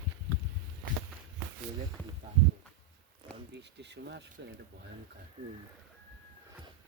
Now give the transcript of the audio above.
বৃষ্টির সময় আসবেন, এটা ভয়ঙ্কর।